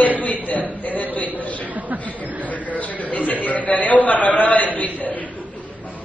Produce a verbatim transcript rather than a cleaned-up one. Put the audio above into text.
De Twitter, es de Twitter. Sí, las declaraciones Es, en realidad un barra brava de Twitter.